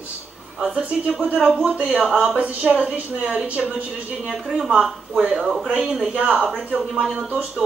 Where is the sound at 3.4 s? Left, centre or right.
Right.